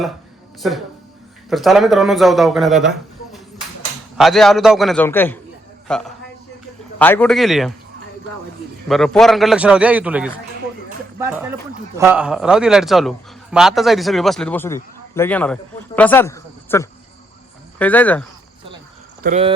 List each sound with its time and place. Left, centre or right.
0.6 s a man's voice: centre
4.2 s a man's voice: centre
8.9 s a man's voice: centre
19.2 s speech: centre